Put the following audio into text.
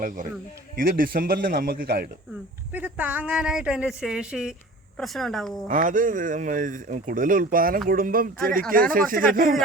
കുറയും. ഇത് ഡിസംബറിൽ നമുക്ക് കായിടും. അപ്പൊ ഇത് താങ്ങാനായിട്ട് അതിന്റെ ശേഷി പ്രശ്നം ഉണ്ടാവുമോ? അത് കൂടുതൽ ഉൽപാദനം കൂടുമ്പം ചെടിക്ക് ശേഷി.